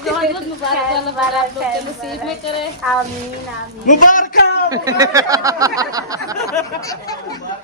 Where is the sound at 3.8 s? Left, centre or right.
Centre.